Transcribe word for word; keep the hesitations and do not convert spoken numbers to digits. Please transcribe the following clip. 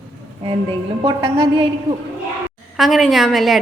എന്തെങ്കിലും പൊട്ടൻ കഥയായിരിക്കും. അങ്ങനെ ഞാൻ മെല്ലെ.